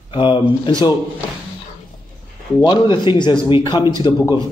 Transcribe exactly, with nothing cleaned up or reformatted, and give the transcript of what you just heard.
Um, and so one of the things as we come into the book of